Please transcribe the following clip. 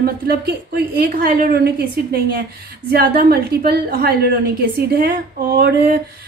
मतलब कि कोई एक हाइलुरोनिक एसिड नहीं है, ज़्यादा multiple hyaluronic acid है। और